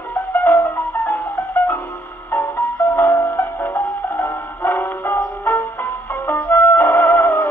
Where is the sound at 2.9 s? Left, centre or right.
Left.